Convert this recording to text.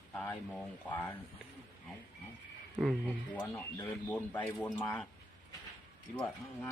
ซ้ายมองขวา เอาเอา อืม กลัวเนาะเดินวนไปวนมา คิดว่าง